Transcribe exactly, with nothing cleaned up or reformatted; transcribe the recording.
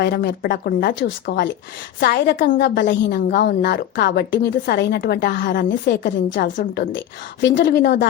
వైరం ఏర్పడకుండా చూసుకోవాలి. శారీరకంగా బలహీనంగా ఉన్నారు కాబట్టి మీరు సరైనటువంటి ఆహారాన్ని సేకరించాల్సి ఉంటుంది. విందులు వినోదాలు.